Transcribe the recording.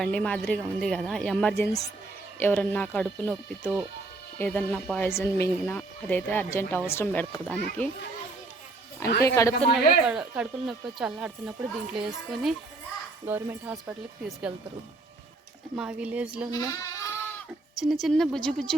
బండి మాదిరిగా ఉంది కదా. ఎమర్జెన్సీ ఎవరన్నా కడుపు నొప్పితో ఏదన్నా పాయిజన్ మింగినా అదైతే అర్జెంట్ అవసరం పెడతారు దానికి. అంటే కడుపులో నొప్పి వచ్చి అల్లాడుతున్నప్పుడు దీంట్లో వేసుకొని గవర్నమెంట్ హాస్పిటల్కి తీసుకెళ్తారు. మా విలేజ్లో ఉన్న చిన్న చిన్న బుజ్జి బుజ్జి.